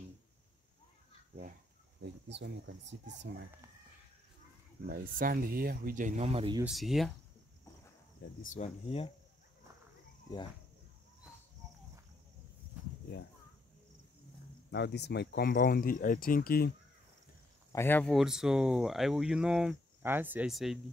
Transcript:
Yeah, like this one, you can see this is my sand here, which I normally use here. Yeah, this one here. Yeah. Now this is my compound. I think I have also, I will, you know, as I said.